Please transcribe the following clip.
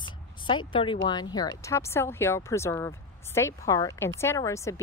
Site 31 here at Topsail Hill Preserve State Park in Santa Rosa